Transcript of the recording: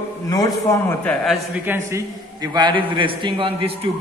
Nodes form होता है. As we can see, the wire is resting on this two.